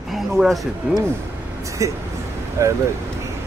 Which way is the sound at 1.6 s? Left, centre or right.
Right.